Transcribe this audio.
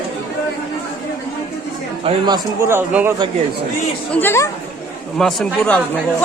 আমি মাসিমপুর রাজনগর থেকে আইছি। কোন জায়গা? মাসিমপুর রাজনগর।